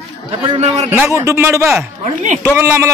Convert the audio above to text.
Nagu dup maduba. Token lama.